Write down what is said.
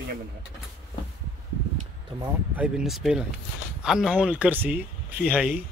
من هون. تمام، هاي بالنسبة لي. عندنا هون الكرسي في هي.